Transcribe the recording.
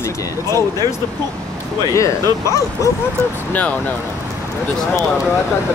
Again. Oh, there's the pool. Wait, yeah. The both hot tubs? No, no, no. The smaller one. I thought the